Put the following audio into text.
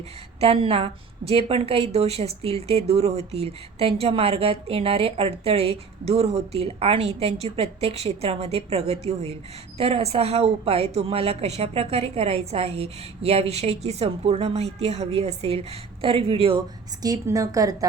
त्यांना जे पण काही दोष असतील ते दूर होतील, त्यांच्या मार्गात येणारे अडथळे दूर होतील आणि त्यांची प्रत्येक क्षेत्रामध्ये प्रगती होईल. तर असा हा उपाय तुम्हाला कशाप्रकारे करायचा आहे याविषयीची संपूर्ण माहिती हवी असेल तर व्हिडिओ स्किप न करता.